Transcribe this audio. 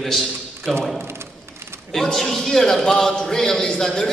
This going. What you hear about rail is that there